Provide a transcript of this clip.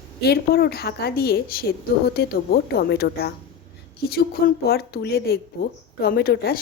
এরপরও ঢাকা দিয়ে সেদ্ধ হতে দেবো টমেটোটা। কিছুক্ষণ পর তুলে দেখব টমেটোটা।